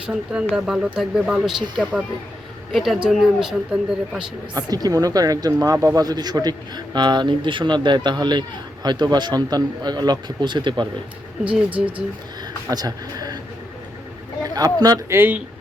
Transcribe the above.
সন্তানরা ভালো থাকবে, ভালো শিক্ষা পাবে, এটার জন্য আমি সন্তানদের পাশে রয়েছি। আপনি কি মনে করেন একজন মা বাবা যদি সঠিক নির্দেশনা দেয় তাহলে হয়তোবা সন্তান লক্ষ্যে পৌঁছতে পারবে? জি জি জি। আচ্ছা, আপনার এই